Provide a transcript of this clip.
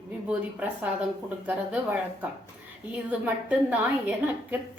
விபூதி பிரசாதம் கொடுக்கறது வழக்கம். இது மட்டும்தான் எனக்கு.